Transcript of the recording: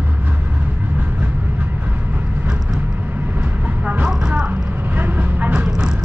Остановка Центр Америки.